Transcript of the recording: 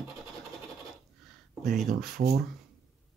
Baby Doll 4.